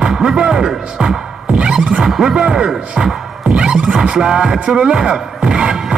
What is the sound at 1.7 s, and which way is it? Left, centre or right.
Music, centre.